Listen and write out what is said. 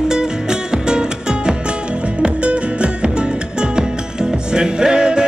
Sempre.